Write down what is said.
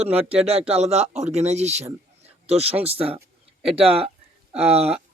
নয়, টেডা একটা আলাদা অর্গানাইজেশন, তো সংস্থা এটা।